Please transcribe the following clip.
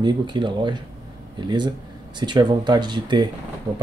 Comigo aqui na loja, beleza? Se tiver vontade de ter uma